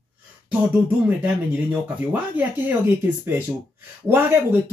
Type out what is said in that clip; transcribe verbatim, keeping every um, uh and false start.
Tondũ ũndũ ũmwe ndamenyire nyoka biũ, wagĩa kĩheo gĩkĩ special, wage gũgĩtu.